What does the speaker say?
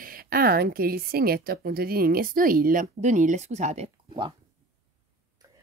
Ha anche il segnetto appunto di Agnes Donil, scusate, qua.